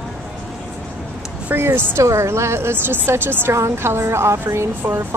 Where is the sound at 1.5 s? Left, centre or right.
Right.